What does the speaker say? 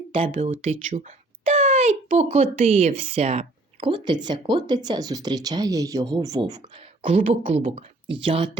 Тебе утечу. Та й покотився. Котиться, котиться, зустрічає його вовк. Клубок, клубок, я